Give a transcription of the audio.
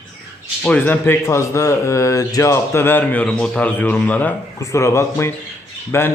O yüzden pek fazla cevap da vermiyorum o tarz yorumlara. Kusura bakmayın. Ben